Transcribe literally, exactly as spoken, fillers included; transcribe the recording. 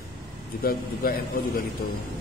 Juga juga N O juga gitu.